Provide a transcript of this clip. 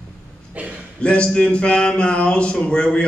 Less than 5 miles from where we